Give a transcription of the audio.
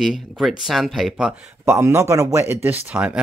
Grit sandpaper, but I'm not going to wet it this time.